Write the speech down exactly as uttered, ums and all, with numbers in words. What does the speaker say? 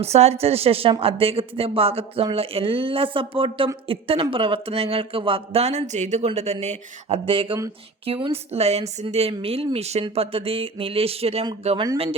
സംസാരിച്ചതിന് ശേഷം അദ്ദേഹത്തിന്റെ ഭാഗത്തു നിന്നുള്ള എല്ലാ സപ്പോർട്ടും ഇത്തരം പ്രവർത്തനങ്ങൾക്ക് വാഗ്ദാനം ചെയ്തുകൊണ്ട് തന്നെ അദ്ദേഹം ക്യൂൻസ് ലയൺസിൻ്റെ മീൽ മിഷൻ പദ്ധതി നീലേശ്വരം ഗവൺമെൻറ്.